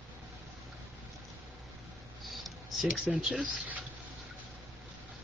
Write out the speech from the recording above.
6 inches.